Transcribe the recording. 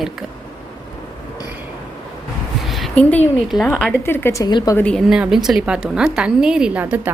இருக்குது. இந்த யூனிட்டில் அடுத்து இருக்க செயல் பகுதி என்ன அப்படின்னு சொல்லி பார்த்தோன்னா, தண்ணீர் இல்லாத.